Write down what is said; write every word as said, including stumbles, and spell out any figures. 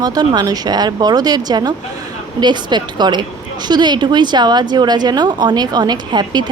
মতন মানুষ হয় আর বড়দের যেন রেসপেক্ট করে। শুধু এটুকুই চাওয়া যে ওরা যেন অনেক অনেক হ্যাপি।